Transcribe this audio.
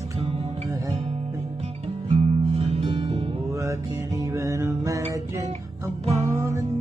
Gonna happen before I can even imagine. I wanna.